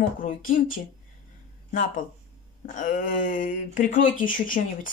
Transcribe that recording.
Мокрую киньте на пол. Прикройте еще чем-нибудь.